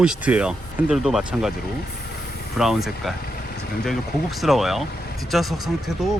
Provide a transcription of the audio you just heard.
시트예요. 핸들도 마찬가지로 브라운 색깔. 그래서 굉장히 좀 고급스러워요. 뒷좌석 상태도